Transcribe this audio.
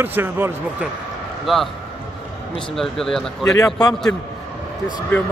Srce me boli zbog toga. Da, mislim da bi bili jedna Jer ja pamtim, ti si bio